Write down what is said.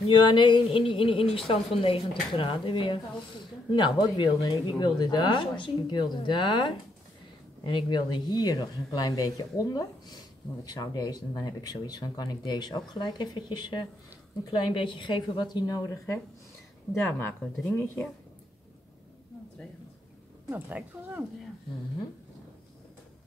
Ja, nee, in die stand van 90 graden weer. Nou, wat wilde ik? Ik wilde daar, ik wilde daar. En ik wilde hier nog een klein beetje onder. Want ik zou deze, en dan heb ik zoiets van, kan ik deze ook gelijk eventjes een klein beetje geven wat hij nodig heeft. Daar maken we het ringetje. Nou, het regent. Dat lijkt wel zo. Ja.